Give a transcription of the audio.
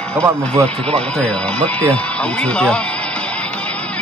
Các bạn mà vượt thì các bạn có thể mất tiền, bị trừ tiền.